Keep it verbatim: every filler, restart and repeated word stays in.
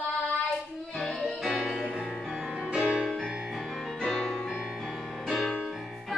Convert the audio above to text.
Like me.